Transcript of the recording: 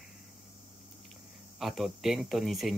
あと、デント。